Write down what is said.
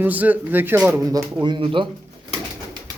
Kırmızı leke var bunda, oyunluda.